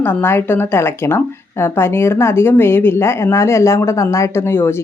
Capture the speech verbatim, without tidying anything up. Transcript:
നന്നായിട്ടൊന്ന് തിളയ്ക്കണം. പനീറിന് അധികം വേവില്ല, എന്നാലും എല്ലാം കൂടെ നന്നായിട്ടൊന്ന് യോജി.